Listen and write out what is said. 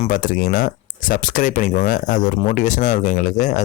பார்த்துருக்கீங்கன்னா subscribe பண்ணிக்கோங்க. அது ஒரு மோட்டிவேஷனாக இருக்கும் எங்களுக்கு.